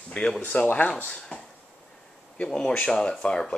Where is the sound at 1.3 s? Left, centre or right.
Left.